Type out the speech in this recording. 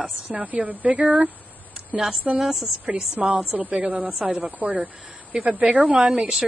Now if you have a bigger nest than this, it's pretty small, it's a little bigger than the size of a quarter. If you have a bigger one, make sure